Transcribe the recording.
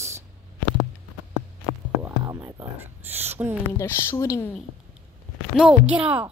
Wow, my gosh. Shooting me. They're shooting me. No, get off.